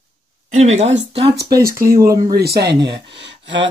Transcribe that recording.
Anyway, guys, that's basically all I'm really saying here.